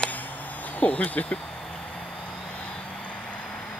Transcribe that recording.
Oh shit.